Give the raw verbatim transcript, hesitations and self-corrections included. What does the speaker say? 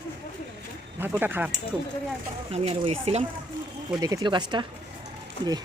ভাগ্যটা খারাপ খুব। আমি আর ও এসেছিলাম, ও দেখেছিল গাছটা যে।